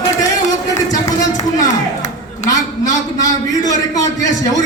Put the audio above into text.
ఒక్కటి చెప్పదలుచుకున్నా, నాకు నా వీడియో రికార్డ్ చేసి ఎవరు.